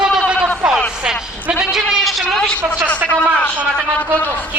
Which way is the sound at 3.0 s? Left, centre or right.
Right.